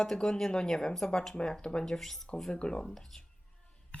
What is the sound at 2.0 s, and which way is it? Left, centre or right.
Speech, centre.